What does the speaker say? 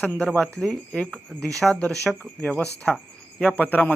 संदर्भातली एक दिशादर्शक व्यवस्था या पत्रामध्ये.